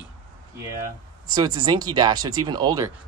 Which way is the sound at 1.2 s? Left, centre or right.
Centre.